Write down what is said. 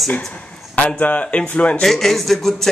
It. And influential. It is the good.